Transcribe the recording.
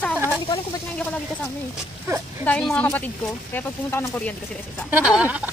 Kasama. Hindi ko alam kung ba't nga hindi ako lagi kasama eh. Dahil ng mga kapatid ko. Kaya pag pumunta ako ng Korea, hindi ko sila isasama.